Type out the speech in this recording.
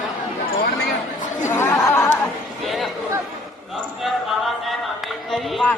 Doctor Babasaheb Ambedkar.